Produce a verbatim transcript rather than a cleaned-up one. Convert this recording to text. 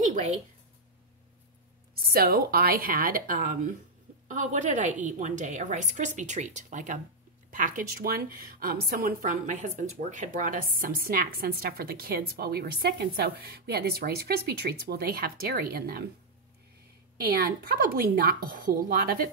Anyway, so I had, um, oh, what did I eat one day? A Rice Krispie treat, like a packaged one. Um, someone from my husband's work had brought us some snacks and stuff for the kids while we were sick. And so we had these Rice Krispie treats. Well, they have dairy in them. And probably not a whole lot of it.